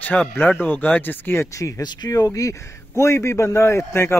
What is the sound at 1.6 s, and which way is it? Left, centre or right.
Speech, left.